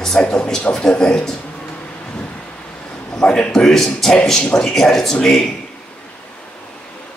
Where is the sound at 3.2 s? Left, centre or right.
Centre.